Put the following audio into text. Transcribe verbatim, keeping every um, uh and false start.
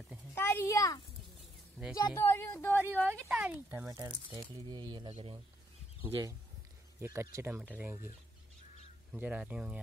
तारिया देखिए दोरी दोरी होगी तारी। टमाटर देख लीजिए, ये लग रहे हैं, ये ये कच्चे टमाटर हैं, ये नजर आ रहे होंगे।